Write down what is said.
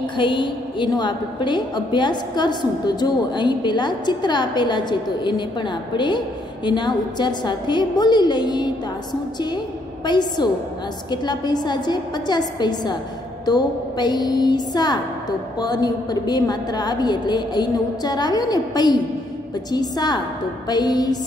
ખઈ એનો આપણે અભ્યાસ કરશું. તો જુઓ, અહીં પેલા ચિત્ર આપેલા છે, તો એને પણ આપણે એના ઉચ્ચાર સાથે બોલી લઈએ. તો આ શું છે? પૈસો. આ કેટલા પૈસા છે? 50 પૈસા. તો પૈસા, તો પની ઉપર બે માત્રા આવી એટલે અહીંનો ઉચ્ચાર આવ્યો ને, પૈ. પછી સા, તો પૈસા.